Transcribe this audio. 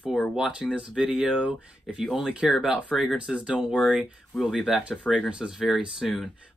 For watching this video. If you only care about fragrances, don't worry. We will be back to fragrances very soon.